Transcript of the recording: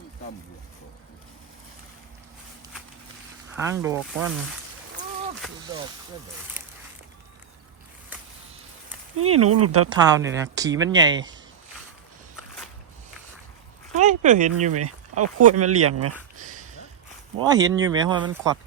ตำหัว หางดอกมัน ดอกก็ได้ นี่หนูหลุดเท้าๆ เนี่ยนะ ขี้มันใหญ่ เฮ้ย ไปเห็นอยู่ไหม เอาควายมาเลี้ยงไหม ว่าเห็นอยู่ไหม ว่ามันขวัด